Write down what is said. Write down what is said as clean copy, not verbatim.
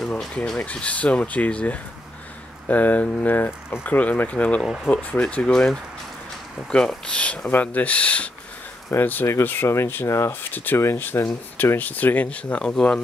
Remote key, it makes it so much easier. And I'm currently making a little hut for it to go in. I've had this made so it goes from inch and a half to 2 inch, then 2 inch to 3 inch, and that'll go on.